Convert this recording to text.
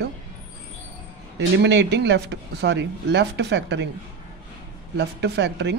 Eliminating left, sorry, left factoring.